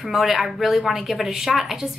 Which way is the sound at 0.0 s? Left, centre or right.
Centre.